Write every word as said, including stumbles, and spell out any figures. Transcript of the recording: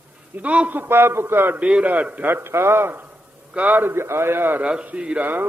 دکھ پاپ کا ڈیرا ڈھاٹھا، کارج آیا راسی رام۔